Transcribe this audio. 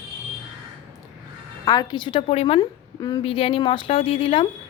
আর কিছুটা পরিমাণ বিরিয়ানি মশলাও দিয়ে দিলাম।